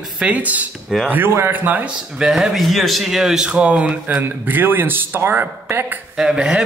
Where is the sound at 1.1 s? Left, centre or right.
Right.